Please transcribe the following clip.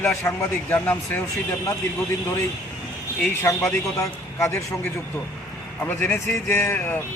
সাংবাদিক যার নাম শ্রেয়সী দেবনাথ, দীর্ঘদিন ধরেই এই সাংবাদিকতা কাজের সঙ্গে যুক্ত। আমরা জেনেছি যে